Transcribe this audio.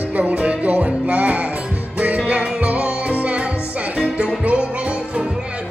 Slowly going blind. We done lost our sight, don't know wrong from right.